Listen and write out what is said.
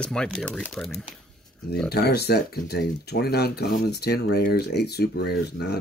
This might be a reprinting. And the entire set contains 29 commons, 10 rares, 8 super rares, 9